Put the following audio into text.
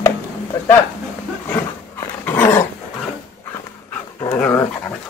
Start.